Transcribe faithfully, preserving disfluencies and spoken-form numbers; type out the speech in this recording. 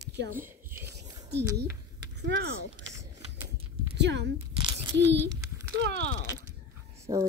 Jump, ski, crawl. Jump, ski, crawl. So.